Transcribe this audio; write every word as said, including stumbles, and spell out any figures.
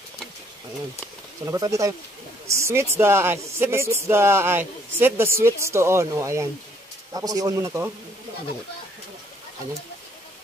Ayan. So number five tayo. Switch the, ay, set the switch the, ay, set the switch to on. O, ayan. Tapos i-on mo na to. Ayan.